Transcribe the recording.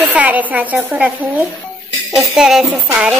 सारे सांचों को रखेंगे। इस तरह से सारे।